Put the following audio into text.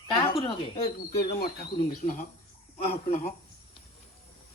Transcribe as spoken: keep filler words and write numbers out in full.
কাক সোধগে? এই কেইটামান কথা সুধোগৈচোন, আহক, আহকচোন, আহক।